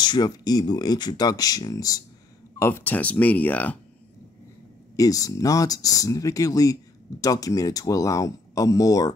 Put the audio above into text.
History of emu introductions of Tasmania is not significantly documented to allow a more.